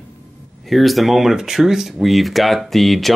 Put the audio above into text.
Here's the moment of truth. We've got the